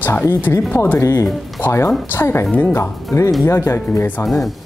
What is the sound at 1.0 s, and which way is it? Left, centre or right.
Speech, left.